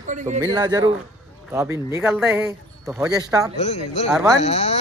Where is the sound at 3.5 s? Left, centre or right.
Left.